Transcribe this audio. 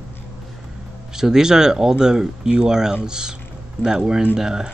So these are all the URLs that were in the